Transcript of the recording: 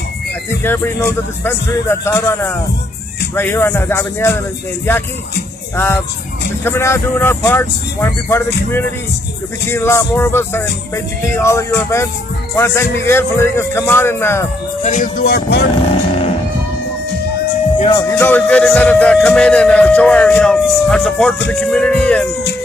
I think everybody knows the dispensary that's out on right here on the Avenida del Yaqui. Just coming out, doing our part. Want to be part of the community. You'll be seeing a lot more of us and basically all of your events. Want to thank Miguel for letting us come out and letting us do our part. You know, he's always good to let us come in and show our support for the community and.